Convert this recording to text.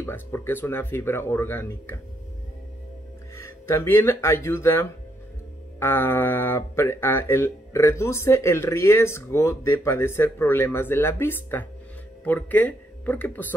Porque es una fibra orgánica. También ayuda reduce el riesgo de padecer problemas de la vista. ¿Por qué? Porque pues